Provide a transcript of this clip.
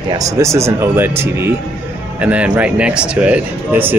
Yeah, so this is an OLED TV. And then right next to it, this